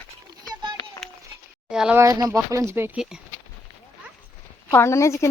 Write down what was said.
ఎలా వాడిన బొక్కల నుంచి బయటికి కొండ నుంచి.